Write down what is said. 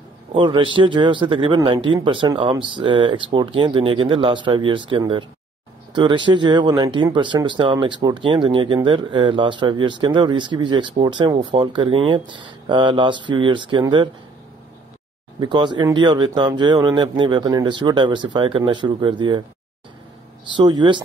और रशिया जो है उसने तकरीबन 19% आर्म्स एक्सपोर्ट किए हैं दुनिया के अंदर लास्ट 5 इयर्स के अंदर। तो रशिया जो है वो 19% उसने आर्म एक्सपोर्ट किए हैं दुनिया के अंदर लास्ट 5 इयर्स के अंदर, और इसकी भी जो एक्सपोर्ट्स हैं वो फॉल कर गई हैं last few years के अंदर, because India और वियतनाम जो है उन्होंने अपनी वेपन इंडस्ट्री को डाइवर्सिफाई करना शुरू कर दिया है। So US.